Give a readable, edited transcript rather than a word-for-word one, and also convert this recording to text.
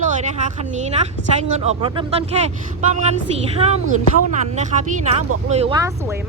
เลยนะคะคันนี้นะใช้เงินออกรถเริ่มต้นแค่ประมาณ4-5 หมื่นเท่านั้นนะคะ พี่นะบอกเลยว่าสวย